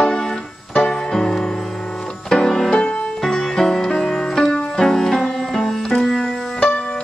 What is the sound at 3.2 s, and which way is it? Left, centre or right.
Music, centre.